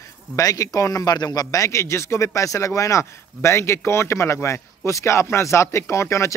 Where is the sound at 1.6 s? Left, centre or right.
Left.